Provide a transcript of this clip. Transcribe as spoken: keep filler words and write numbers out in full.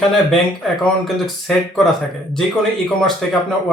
এখানে bank account কিন্তু set করা থাকে। যে কোনো ই কমার্স থেকে আপনার।